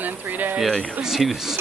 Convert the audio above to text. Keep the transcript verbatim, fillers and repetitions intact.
In three days. Yeah, you haven't seen the